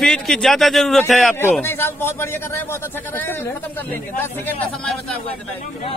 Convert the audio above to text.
Speed की ज्यादा जरूरत है आपको। नहीं साहब, बहुत बढ़िया कर रहे हैं, बहुत अच्छा कर रहे हैं, खत्म कर लेंगे। 10 सेकंड का समय बचा हुआ है।